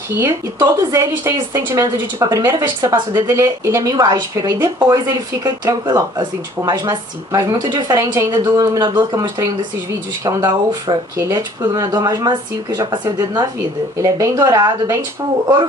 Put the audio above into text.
E todos eles têm esse sentimento de, tipo, a primeira vez que você passa o dedo, ele é meio áspero. Aí depois ele fica tranquilão, assim, tipo, mais macio. Mas muito diferente ainda do iluminador que eu mostrei em um desses vídeos, que é um da Ofra, que ele é, tipo, o iluminador mais macio que eu já passei o dedo na vida. Ele é bem dourado, bem, tipo, ouro.